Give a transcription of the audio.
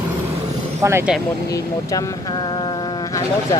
Con này chạy 1121 giờ.